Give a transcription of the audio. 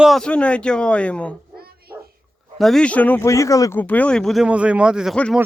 А, свиней тягаємо. Навіщо? Ну, поїхали, купили і будемо займатися. Хоч може.